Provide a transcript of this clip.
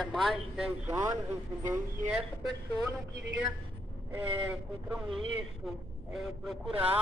Há mais de 10 anos, entendeu? E essa pessoa não queria compromisso, eu procurava.